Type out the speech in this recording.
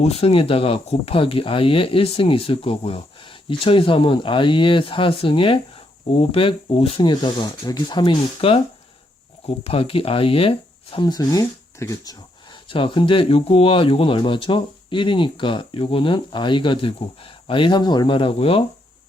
5승에다가 곱하기 i의 1승이 있을 거고요. 2023은 i의 4승에 505승에다가 여기 3이니까 곱하기 i의 3승이 되겠죠. 자, 근데 요거와 요건 얼마죠? 1이니까 요거는 i가 되고 i 3승 얼마라고요?